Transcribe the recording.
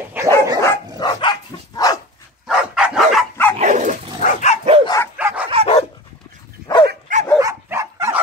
(no speech)